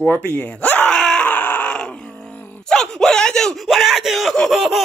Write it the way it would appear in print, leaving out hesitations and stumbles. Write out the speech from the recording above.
Scorpion. Ah! So, what did I do? What did I do?